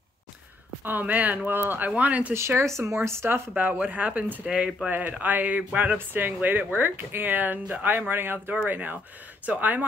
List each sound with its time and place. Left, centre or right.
0.8 s speech: right
1.9 s speech: right
2.3 s speech: right
3.0 s speech: right
3.5 s speech: right
4.5 s speech: centre
4.8 s speech: right
8.1 s speech: right